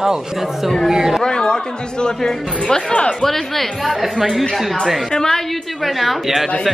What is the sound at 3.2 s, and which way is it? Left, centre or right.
A woman's voice, centre.